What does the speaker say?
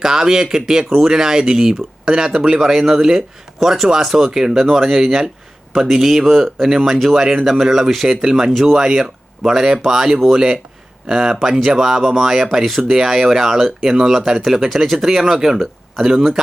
കാവ്യയെ കിട്ടിയ ക്രൂരനായ ദിലീപ്, അതിനകത്ത് പുള്ളി പറയുന്നതിൽ കുറച്ച് വാസ്തവമൊക്കെ ഉണ്ട്. എന്ന് പറഞ്ഞു കഴിഞ്ഞാൽ ഇപ്പോൾ ദിലീപിനും മഞ്ജു വാര്യരും തമ്മിലുള്ള വിഷയത്തിൽ മഞ്ജു വാര്യർ വളരെ പാല് പോലെ പഞ്ചപാപമായ പരിശുദ്ധയായ ഒരാൾ എന്നുള്ള തരത്തിലൊക്കെ ചില ചിത്രീകരണമൊക്കെ ഉണ്ട്. അതിലൊന്നും.